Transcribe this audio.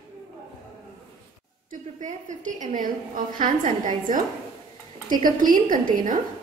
To prepare 50 ml of hand sanitizer, take a clean container.